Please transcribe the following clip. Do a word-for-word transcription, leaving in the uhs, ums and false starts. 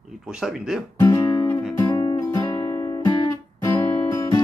이 도샵인데요. 네.